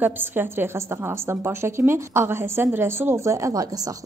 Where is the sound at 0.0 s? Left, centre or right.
Right.